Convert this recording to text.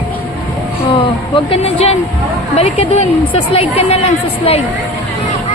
Oh, wag ka na dyan. Balik ka dun. Sa slide ka na lang, sa slide.